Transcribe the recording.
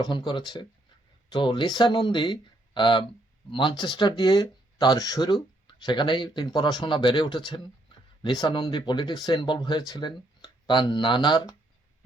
গ্রহণ করেছে। তো লিসা নন্দী ম্যানচেস্টার দিয়ে তার শুরু, সেখানেই তিনি পড়াশোনা বেড়ে উঠেছেন। লিসা নন্দী পলিটিক্সে ইনভলভ হয়েছিলেন। তার নানার।